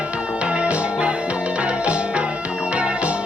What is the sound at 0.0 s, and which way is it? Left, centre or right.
Music, right.